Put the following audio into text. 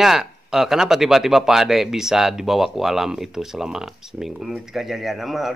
Kenapa tiba-tiba Pak Ade bisa dibawa ke alam itu selama seminggu? Kejadian mah.